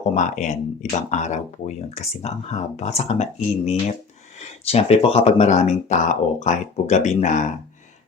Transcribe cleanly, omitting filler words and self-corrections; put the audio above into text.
Kumain. Ibang araw po yun kasi nga ang haba, saka mainit. Siyempre po kapag maraming tao, kahit po gabi na,